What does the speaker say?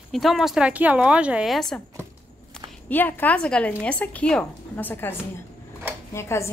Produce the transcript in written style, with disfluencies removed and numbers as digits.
Então, mostrar aqui a loja é essa. E a casa, galerinha, essa aqui, ó. Nossa casinha. Minha casinha.